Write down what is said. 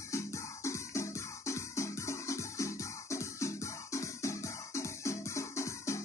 (no speech)